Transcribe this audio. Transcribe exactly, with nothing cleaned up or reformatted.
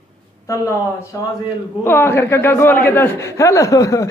तल्ला शाजिल। ओ आखिर कग्गा गोल के दस। हेलो।